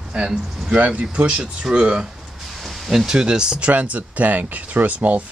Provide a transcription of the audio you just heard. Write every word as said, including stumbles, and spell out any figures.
And gravity push it through a, into this transit tank through a small